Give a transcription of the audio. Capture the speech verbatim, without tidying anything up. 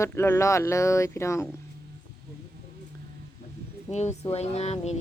ดร้อนๆเลยพี่น้อง วิวสวยงามอีหลี